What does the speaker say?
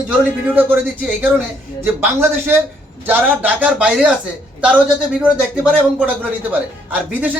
জরুরি ভিডিওটা করে দিচ্ছি এই কারণে যে বাংলাদেশের যারা ঢাকার বাইরে আছে তারাও যাতে ভিডিওটা দেখতে পারে এবং প্রোডাক্টগুলো নিতে পারে। আর বিদেশে।